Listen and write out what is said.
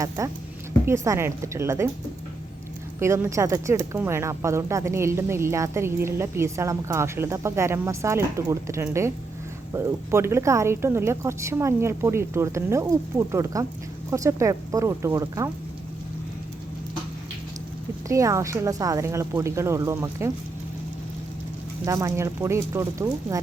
പീസാണ് എടുത്തിട്ടുള്ളത്. അപ്പോൾ ഇതൊന്ന് ചതച്ചെടുക്കും വേണം. അപ്പോൾ അതുകൊണ്ട് അതിന് എല്ലൊന്നും ഇല്ലാത്ത രീതിയിലുള്ള പീസാണ് നമുക്ക് ആവശ്യമുള്ളത്. അപ്പോൾ ഗരം മസാല ഇട്ട് കൊടുത്തിട്ടുണ്ട്. പൊടികൾ കാര്യമായിട്ടൊന്നുമില്ല, കുറച്ച് മഞ്ഞൾപ്പൊടി ഇട്ട് കൊടുത്തിട്ടുണ്ട്. ഉപ്പ് ഇട്ട് കൊടുക്കാം, കുറച്ച് പെപ്പറും ഇട്ട് കൊടുക്കാം. ഇത്രയും ആവശ്യമുള്ള സാധനങ്ങൾ പൊടികളുള്ളൂ നമുക്ക്. എന്താ മഞ്ഞൾപ്പൊടി ഇട്ട് കൊടുത്തു.